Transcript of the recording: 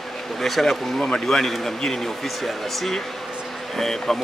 Kwa biashara ya kununua madiwani Iringa mjini ni ofisi ya RC.